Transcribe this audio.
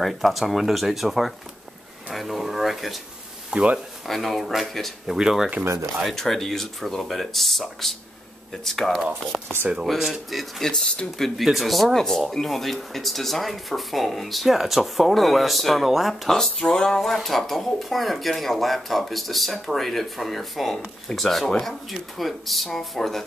Right, thoughts on Windows 8 so far? I know wreck it. You what? I know wreck it. Yeah, we don't recommend it. I tried to use it for a little bit. It sucks. It's god awful, to say the least. It's stupid because it's horrible. It's designed for phones. Yeah, it's a phone OS on a laptop. Let's throw it on a laptop. The whole point of getting a laptop is to separate it from your phone. Exactly. So how would you put software that's